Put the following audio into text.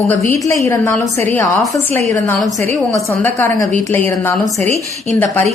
உங்க வீட்டுல இருந்தாலும் சரி, ஆபீஸ்ல இருந்தாலும் சரி, உங்க சொந்தக்காரங்க வீட்டுல இருந்தாலும் சரி, இந்த